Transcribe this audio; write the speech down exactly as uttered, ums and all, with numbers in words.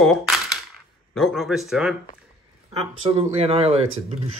Nope, not this time. Absolutely annihilated.